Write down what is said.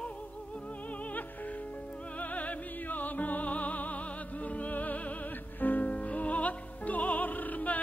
E mia madre.